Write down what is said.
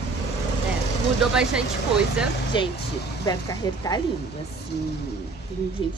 É, mudou bastante coisa. Gente, Beto Carrero tá lindo, assim. Tem gente.